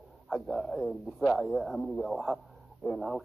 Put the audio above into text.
Xagga difaaca iyo amniga waxa.